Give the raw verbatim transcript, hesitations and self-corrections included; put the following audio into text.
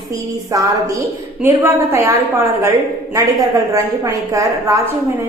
C V சாரதி, நிர்வாக தயாரிப்பாளர்கள் நடிகர்கள் ரஞ்சி பணிக்கர், ராஜீவ் மேனன்.